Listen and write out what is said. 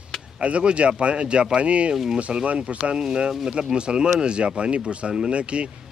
از اگو جاپانی مسلمان پرسان، مطلب مسلمان از جاپانی پرسان منه که.